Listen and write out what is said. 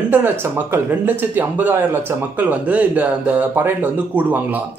2.5 லட்சம் மக்கள், 2,50,000 லட்சம் மக்கள் வந்து அந்த பரேட்ல வந்து கூடுவாங்களாம்.